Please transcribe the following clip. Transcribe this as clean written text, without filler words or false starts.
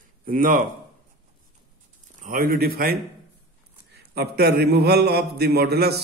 Now, how will you define? After removal of the modulus